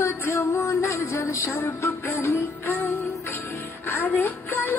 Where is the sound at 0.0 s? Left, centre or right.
Left.